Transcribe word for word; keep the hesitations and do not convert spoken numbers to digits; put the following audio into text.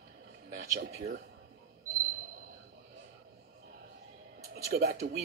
Matchup here. Let's go back to we.